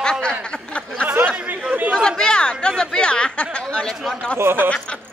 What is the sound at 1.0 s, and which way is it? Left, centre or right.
Chatter, right.